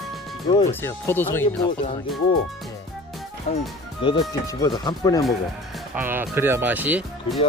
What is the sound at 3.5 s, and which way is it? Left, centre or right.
Speech, left.